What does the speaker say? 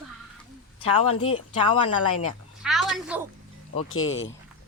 เช้าวันอะไรเนี่ย เช้าวันศุกร์ โอเค